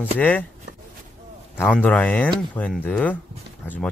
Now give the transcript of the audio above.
선수의 down the line 포핸드 아주.